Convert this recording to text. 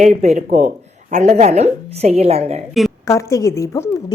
7 பேருக்கோ அன்னதானம் செய்யலாங்க. கார்த்திகை தீபம்.